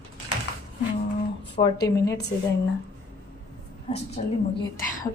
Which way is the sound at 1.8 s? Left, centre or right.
Centre.